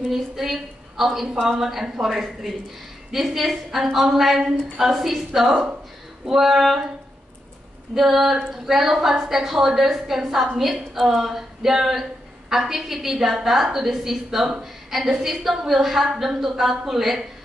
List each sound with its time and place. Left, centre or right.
0.1 s a woman's voice: centre
5.5 s speech: right
6.2 s a woman's voice: centre
7.9 s a woman's voice: centre